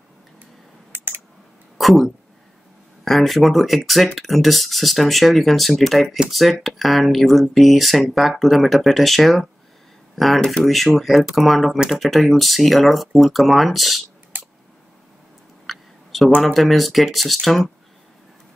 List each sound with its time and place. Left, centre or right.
0.9 s typing: right
1.8 s speech: centre
15.6 s a sound: centre
16.5 s speech: centre